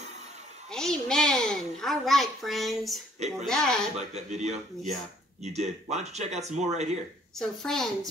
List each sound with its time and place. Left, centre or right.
0.7 s a sound: centre
3.3 s speech: centre
4.1 s speech: right
7.3 s speech: centre